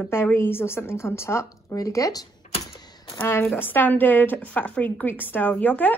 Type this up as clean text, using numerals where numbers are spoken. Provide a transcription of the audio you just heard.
Berries or something on top, really good. And we've got a standard fat-free Greek style yogurt.